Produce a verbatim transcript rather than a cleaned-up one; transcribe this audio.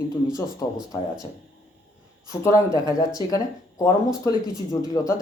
কিন্তু নিচস্থ অবস্থায় আছেন। সুতরাং দেখা যাচ্ছে এখানে কর্মস্থলে কিছু জটিলতা।